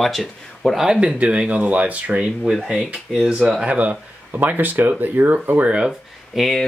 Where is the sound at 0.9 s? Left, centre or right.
Right.